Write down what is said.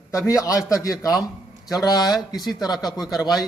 तभी आज तक ये काम चल रहा है। किसी तरह का कोई कार्रवाई।